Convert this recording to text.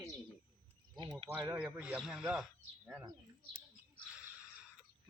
งมค่อยๆ เด้อ อย่าไปเหยียบแฮงเด้อ นั่นน่ะ